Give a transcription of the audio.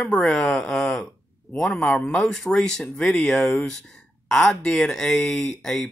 Remember one of my most recent videos, I did a